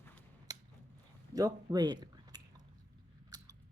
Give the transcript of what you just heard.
ยกเวท